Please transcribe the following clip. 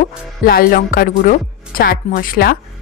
লাল লঙ্কার গুঁড়ো, চাট মশলা।